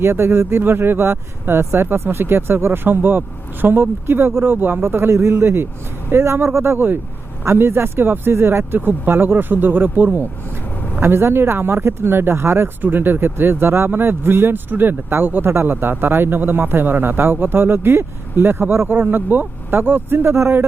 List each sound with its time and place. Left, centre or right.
0.0 s speech: right
11.0 s speech: right